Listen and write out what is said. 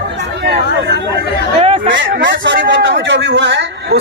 मैं सॉरी बोलता हूँ जो भी हुआ है।